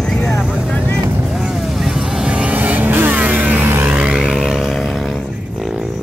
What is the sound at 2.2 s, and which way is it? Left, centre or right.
Vehicle, right.